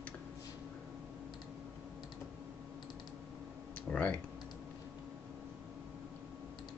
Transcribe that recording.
All right.